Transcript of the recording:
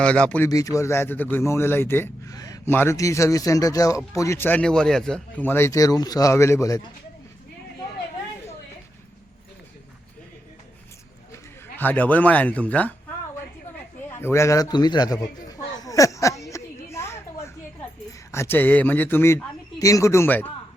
दापोली बीचवर जायचं तर घुमवलेला इथे मारुती सर्व्हिस सेंटरच्या अपोजिट साईडने वर यायचं. तुम्हाला इथे रूम्स अवेलेबल आहेत. हा डबल माळ आहे ना तुमचा? एवढ्या घरात तुम्हीच राहता फक्त? अच्छा, हे म्हणजे तुम्ही तीन कुटुंब आहेत.